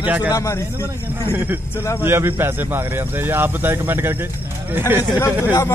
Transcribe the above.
क्या ये अभी पैसे मांग रहे हैं हमसे, ये आप बताएं कमेंट करके।